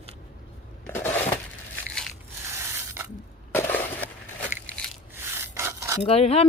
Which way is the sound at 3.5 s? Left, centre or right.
Centre.